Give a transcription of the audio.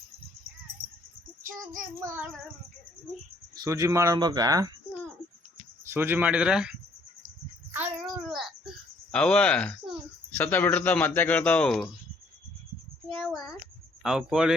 ಸೂಜಿ ಮಾಡನ್ಬೇಕಾ? ಸೂಜಿ ಮಾಡಿದ್ರೆ ಅವ ಸತ್ತ ಬಿಟ್ಟಿರ್ತಾವ, ಮತ್ತೆ ಕೇಳ್ತಾವು. ಯಾವ? ಅವು ಕೋಳಿ.